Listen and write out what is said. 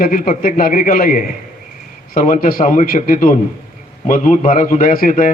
देशातील प्रत्येक नागरिकालाही आहे. सर्वांच्या सामूहिक शक्तीतून मजबूत भारत उदयास येत आहे.